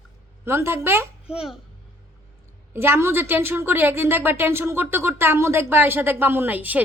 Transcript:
মন থাকবে? হুম। যে আম্মু যে টেনশন করি, একদিন দেখবা টেনশন করতে করতে আম্মু দেখবা এসে দেখবা আম্মু নাই, শেষ।